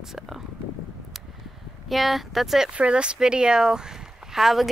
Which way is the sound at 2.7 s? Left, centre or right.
Centre.